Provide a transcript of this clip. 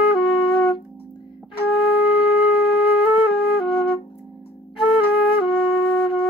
(no speech)